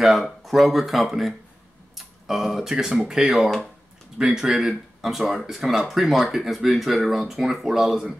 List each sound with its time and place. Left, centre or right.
0.0 s speech: centre